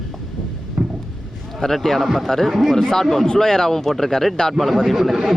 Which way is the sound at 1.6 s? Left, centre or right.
Centre.